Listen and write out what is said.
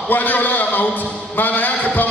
Waliolala mauti. Maana yake.